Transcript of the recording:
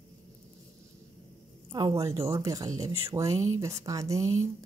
أول دور بغلب شوي، بس بعدين.